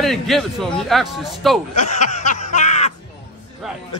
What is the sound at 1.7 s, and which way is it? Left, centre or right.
Snicker, left.